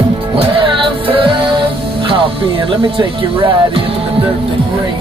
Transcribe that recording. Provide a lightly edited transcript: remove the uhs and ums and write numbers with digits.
Where I'm from. Hop in, let me take you right into the dirt that rain.